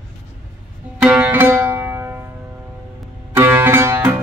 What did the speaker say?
(no speech)